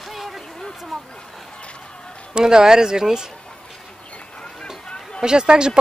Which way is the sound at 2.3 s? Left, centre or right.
Right.